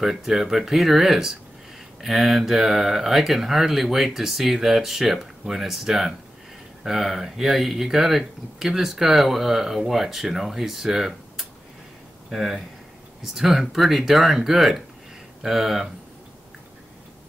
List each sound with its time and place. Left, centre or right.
0.0 s speech: centre